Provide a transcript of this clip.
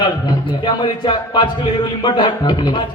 घातल्या. त्यामध्ये 5 kilo hero लिंब टाक. टाकले. 5.